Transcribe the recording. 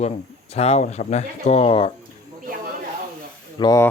วงเช้านะครับนะ ก็ รอ